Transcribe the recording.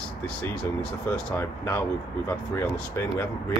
This season, it's the first time now we've had three on the spin. We haven't really.